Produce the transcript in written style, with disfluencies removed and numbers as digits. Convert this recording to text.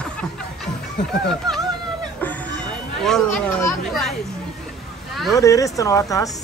Wallahi gabadha yaristana waa taas.